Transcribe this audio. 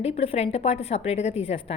ఇప్పుడు front part సపరేట్గా తీసేస్తాను.